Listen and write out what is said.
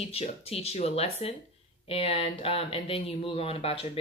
Teach you a lesson, and then you move on about your